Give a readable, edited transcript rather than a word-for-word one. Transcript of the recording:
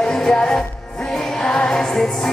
You gotta realize it's.